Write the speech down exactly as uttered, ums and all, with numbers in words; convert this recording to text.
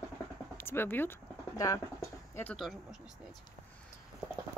Тебя бьют? Да, это тоже можно снять.